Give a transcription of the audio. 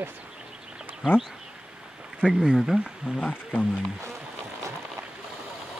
Wat? Klinkt niet goed, hè? Aan de achterkant denk ik.